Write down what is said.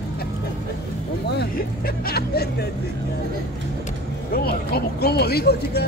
¿Cómo es? ¿Cómo dijo, chica?